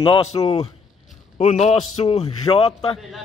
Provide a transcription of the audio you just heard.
O nosso J.